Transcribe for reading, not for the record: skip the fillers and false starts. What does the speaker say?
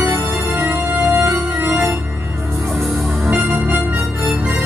(no speech)